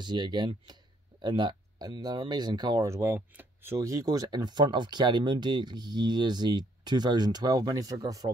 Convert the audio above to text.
See again, and that amazing car as well. So he goes in front of Ki-Adi-Mundi. He is the 2012 minifigure from